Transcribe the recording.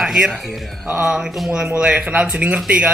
Akhir. Akhir, ya. Itu mulai-mulai kenal, jadi ngerti kan.